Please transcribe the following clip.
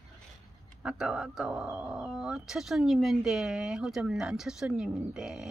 아까워 아까워. 첫 손님인데, 호접란 첫 손님인데.